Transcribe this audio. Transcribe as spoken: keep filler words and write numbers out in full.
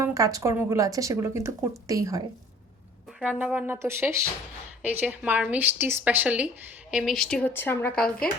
কাজকর্মগুলো আছে সেগুলো কিন্তু করতেই হয়। রান্নাবান্না তো শেষ। এই যে মার মিষ্টি স্পেশালি, এই মিষ্টি হচ্ছে আমরা কালকে।